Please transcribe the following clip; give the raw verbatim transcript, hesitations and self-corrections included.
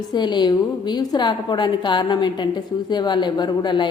లేవు. వ్యూస్ రాకపోవడానికి కారణం ఏంటంటే చూసే వాళ్ళు ఎవరు కూడా లైక్.